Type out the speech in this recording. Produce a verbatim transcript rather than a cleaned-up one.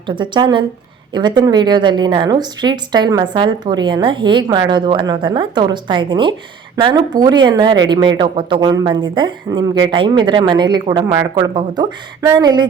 To the channel. ಇವತ್ತಿನ ವಿಡಿಯೋದಲ್ಲಿ ನಾನು ಸ್ಟ್ರೀಟ್ ಸ್ಟೈಲ್ ಮಸಾಲೆ ಪೂರಿಯನ್ನು ಹೇಗೆ ಮಾಡೋದು ಅನ್ನೋದನ್ನು ತೋರಿಸ್ತಾ ಇದ್ದೀನಿ. ನಾನು ಪೂರಿಯನ್ನು ರೆಡಿಮೇಡ್ ತೊಗೊಂಡು ಬಂದಿದ್ದೆ. ನಿಮಗೆ ಟೈಮ್ ಇದ್ದರೆ ಮನೆಯಲ್ಲಿ ಕೂಡ ಮಾಡ್ಕೊಳ್ಬಹುದು. ನಾನಿಲ್ಲಿ.